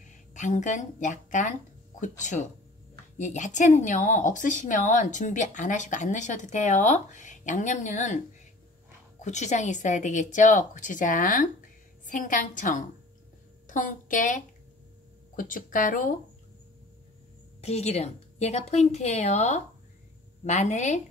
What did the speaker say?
당근 약간, 고추. 야채는요 없으시면 준비 안 하시고 안 넣으셔도 돼요. 양념류는 고추장이 있어야 되겠죠. 고추장, 생강청, 통깨, 고춧가루, 들기름. 얘가 포인트예요. 마늘,